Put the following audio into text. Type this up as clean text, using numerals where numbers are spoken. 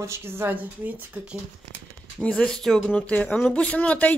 Очки сзади, видите, какие не застегнутые. А ну, Буся, ну отойди.